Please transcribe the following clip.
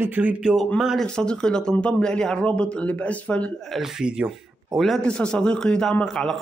الكريبتو، ما عليك صديقي لتنضم لي على الرابط اللي بأسفل الفيديو، ولا تنسى صديقي دعمك على.